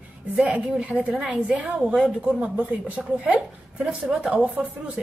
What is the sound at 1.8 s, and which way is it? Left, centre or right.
Speech, centre.